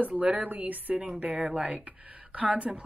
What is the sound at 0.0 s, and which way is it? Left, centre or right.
Speech, right.